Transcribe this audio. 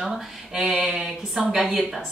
Chama, que são galletas.